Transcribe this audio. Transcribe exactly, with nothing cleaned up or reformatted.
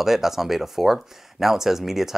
It. That's on beta four. Now it says media type.